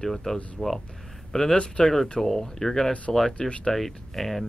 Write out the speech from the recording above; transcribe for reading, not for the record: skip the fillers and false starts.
Do with those as well. But in this particular tool, you're going to select your state and